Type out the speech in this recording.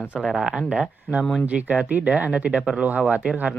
selera Anda. Namun jika tidak, Anda tidak perlu khawatir karena